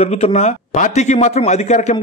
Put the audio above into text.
జరుగుతున్నా పార్టీకి మాత్రం అధికారికంగా.